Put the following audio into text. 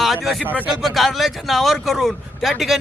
आदिवासी प्रकल्प कार्यालयाच्या नावावर करून त्या ठिकाणी.